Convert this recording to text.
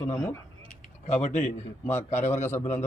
కాబట్టి మా కార్యవర్గ సభ్యులందరూ.